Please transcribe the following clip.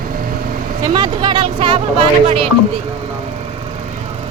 సింహాద్రి కాడలకు చేపలు బాగానే పడేటింది.